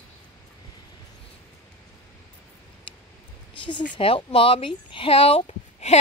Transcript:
She says, help, mommy, help.